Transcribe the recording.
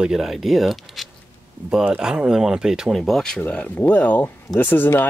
Good idea, but I don't really want to pay 20 bucks for that. Well, this is an